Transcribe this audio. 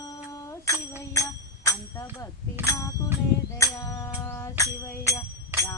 శివయ్య, అంత భక్తి నాకు లేదయా శివయ్య.